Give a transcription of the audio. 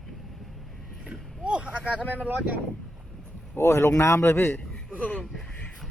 โอ้ อากาศทำไมมันร้อนจัง โอ้ยลงน้ำเลยพี่